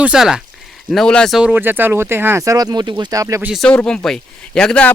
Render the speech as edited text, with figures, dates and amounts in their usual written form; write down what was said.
दिवसाला 9ला सौर ऊर्जा चालू होते. हां, सर्वात मोठी गोष्ट आपल्यापाशी सौर पंप आहे. एकदा.